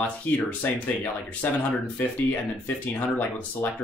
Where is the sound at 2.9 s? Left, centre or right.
Left.